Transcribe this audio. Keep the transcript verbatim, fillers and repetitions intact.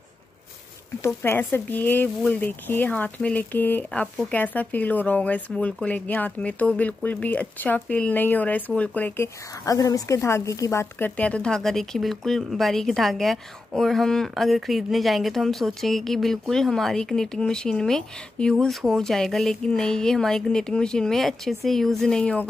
तो फ्रेंड्स अब ये वूल देखिए हाथ में लेके आपको कैसा फील हो रहा होगा इस वूल को लेके हाथ में, तो बिल्कुल भी अच्छा फील नहीं हो रहा है इस वूल को लेके। अगर हम इसके धागे की बात करते हैं तो धागा देखिए बिल्कुल बारीक धागा है और हम अगर ख़रीदने जाएंगे तो हम सोचेंगे कि बिल्कुल हमारी निटिंग मशीन में यूज़ हो जाएगा, लेकिन नहीं, ये हमारी निटिंग मशीन में अच्छे से यूज़ नहीं होगा।